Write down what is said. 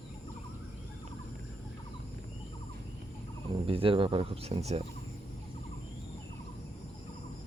বীজের ব্যাপারে খুব সিনসিয়ার।